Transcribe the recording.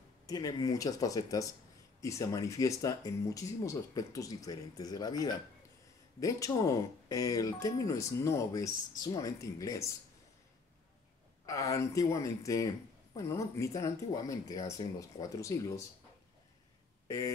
Tiene muchas facetas y se manifiesta en muchísimos aspectos diferentes de la vida. De hecho, el término snob es sumamente inglés. Antiguamente, bueno, no, ni tan antiguamente, hace unos 4 siglos,